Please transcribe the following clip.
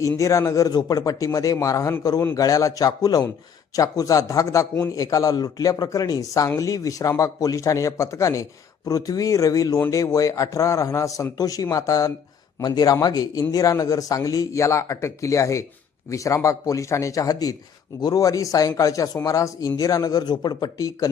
इंदिरानगर झोपडपट्टीमध्ये मारहाण करून गळ्याला चाकू लावून चाकूचा धाक दाखवून एकाला लुटल्याप्रकरणी सांगली विश्रामबाग पोलीस ठाण्याच्या पथकाने पृथ्वी रवी लोंढे, वय 18, राहणार संतोषी माता मंदिरामागे, इंदिरानगर, सांगली याला अटक केली आहे. विश्रामबाग पोलीस ठाण्याच्या हद्दीत गुरुवारी सायंकाळच्या सुमारास इंदिरानगर झोपडपट्टी.